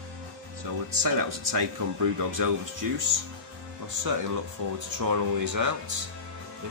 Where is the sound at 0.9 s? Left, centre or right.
Right.